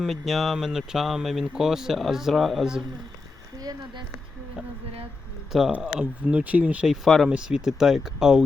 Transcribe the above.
Днями, ночами він косе, Є на 10 хвилин на зарядку. Та а вночі він ще й фарами світить, так як Ауді.